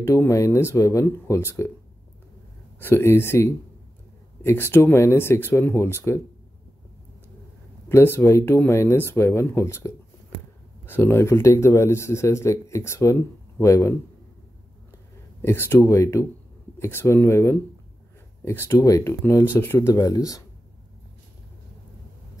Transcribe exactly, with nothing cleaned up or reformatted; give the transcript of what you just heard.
Two minus y one whole square. So A C x two minus x one whole square plus y two minus y one whole square. So now if we take the values, this as like x one y one, x two y two, x one y one, x two y two. Now I will substitute the values.